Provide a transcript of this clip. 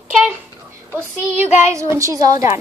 Okay, we'll see you guys when she's all done.